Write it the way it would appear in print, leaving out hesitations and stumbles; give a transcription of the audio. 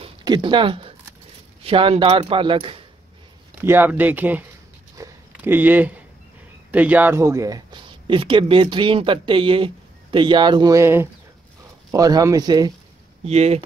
कितना शानदार पालक ये आप देखें कि ये तैयार हो गया है। इसके बेहतरीन पत्ते ये तैयार हुए हैं और हम इसे ये।